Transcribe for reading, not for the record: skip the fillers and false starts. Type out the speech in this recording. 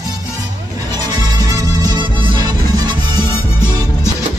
(no speech)